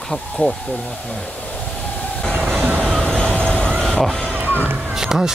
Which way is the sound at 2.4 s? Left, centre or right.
Right.